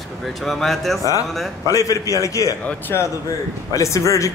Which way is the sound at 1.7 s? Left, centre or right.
Left.